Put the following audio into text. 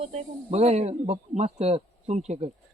बघा हे मस्त तुमच्याकडे.